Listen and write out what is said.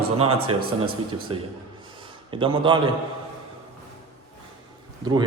Зонація, все на світі, все є. Йдемо далі. Другий.